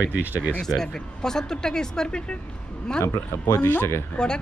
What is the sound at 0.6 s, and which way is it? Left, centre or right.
Speech, centre.